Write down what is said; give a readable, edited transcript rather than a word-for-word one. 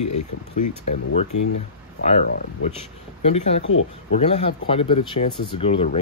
A complete and working firearm, which is gonna be kind of cool. We're gonna have quite a bit of chances to go to the